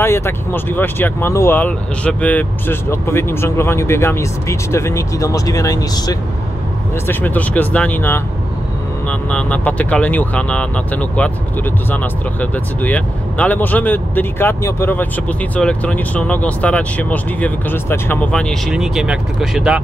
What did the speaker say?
Daje takich możliwości jak manual, żeby przy odpowiednim żonglowaniu biegami zbić te wyniki do możliwie najniższych. Jesteśmy troszkę zdani na patyka leniucha, na ten układ, który tu za nas trochę decyduje. No ale możemy delikatnie operować przepustnicą elektroniczną nogą, starać się możliwie wykorzystać hamowanie silnikiem, jak tylko się da.